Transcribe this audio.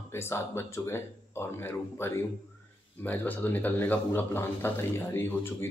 पे 7 बज चुके हैं और मैं रूम पर ही हूँ। मैं वैसे तो निकलने का पूरा प्लान था, तैयारी हो चुकी।